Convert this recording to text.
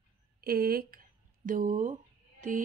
1 2 3।